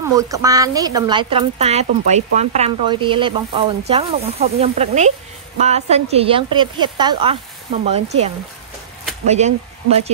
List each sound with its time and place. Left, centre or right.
0.1 s a woman's voice: centre
9.3 s speech: centre